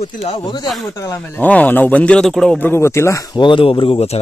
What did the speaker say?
ನಾವು ಬಂದಿರೋದು ಕೂಡ ಒಬ್ರಿಗೂ ಗೊತ್ತಿಲ್ಲ, ಹೋಗೋದು ಒಬ್ರಿಗೂ ಗೊತ್ತಾಗಲ್ಲ.